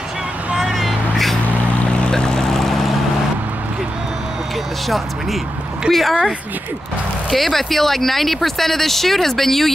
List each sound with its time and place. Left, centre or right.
0.7 s vehicle: centre
1.9 s boat: left; by 2.9 s centre
4.8 s speech: centre
7.2 s speech: centre